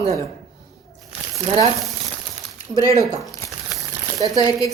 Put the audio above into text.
झालं. घरात ब्रेड होता, त्याचा एक एक.